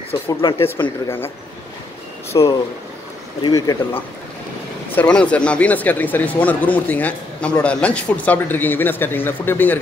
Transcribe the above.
So ஃபுட்லாம் taste பண்ணிட்டு இருக்காங்க. ஸோ ரிவ்யூ கேட்டுடலாம். சார் வணக்கம் சார், நான் Venus catering service owner குருமூர்த்திங்க. நம்மளோட லஞ்ச் ஃபுட் சாப்பிட்டுட்டு இருக்கீங்க வீனஸ் கேட்டரிங்கில். ஃபுட் எப்படிங்க?